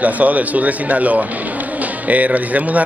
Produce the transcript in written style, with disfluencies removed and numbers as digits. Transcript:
Desplazados del sur de Sinaloa. Realicemos una